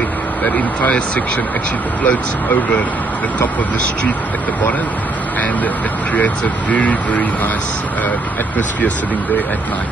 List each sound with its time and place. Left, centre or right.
2.0 s speech: left
6.1 s speech: left